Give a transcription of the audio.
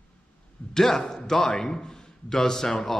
Death, dying, does sound